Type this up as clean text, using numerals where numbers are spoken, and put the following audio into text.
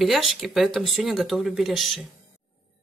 Беляшики, поэтому сегодня готовлю беляши.